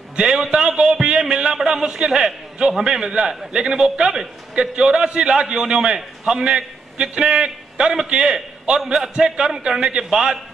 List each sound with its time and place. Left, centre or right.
0.1 s a man's voice: centre